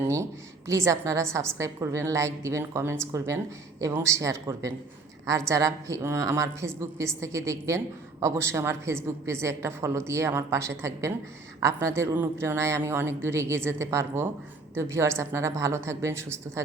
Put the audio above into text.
Please আপনারা subscribe করবেন, like দিবেন, কমেন্টস করবেন এবং শেয়ার করবেন। আর যারা আমার ফেসবুক পেজ থেকে দেখবেন, অবশ্যই আমার ফেসবুক পেজে একটা ফলো দিয়ে আমার পাশে থাকবেন। আপনাদের অনুপ্রেরণায় আমি অনেক দূর এগিয়ে যেতে পারবো। তো ভিউয়ার্স, আপনারা ভালো থাকবেন, সুস্থ থাকবেন।